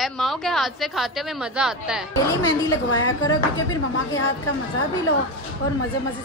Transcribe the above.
माओ के हाथ से खाते हुए मजा आता है। डेली मेहंदी लगवाया करो, क्योंकि फिर मम्मा के हाथ का मज़ा भी लो और मज़े मज़े।